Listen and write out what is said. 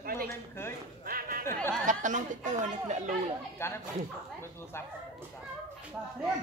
កាត់ទៅនោះតិចទៅនេះធ្លាក់លូ កាន់មើលទូរស័ព្ទ។